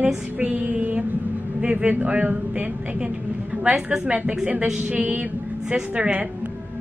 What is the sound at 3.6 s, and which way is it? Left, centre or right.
A woman's voice, right.